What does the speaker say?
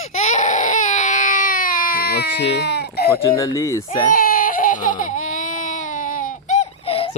Okay, fortunately it's sand.